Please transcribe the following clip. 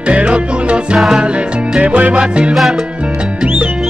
Pero tú no sales, te vuelvo a silbar.